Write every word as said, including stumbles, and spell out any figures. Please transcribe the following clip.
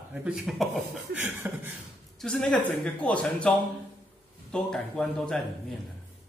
哎，不行，就是那个整个过程中，都感官都在里面了。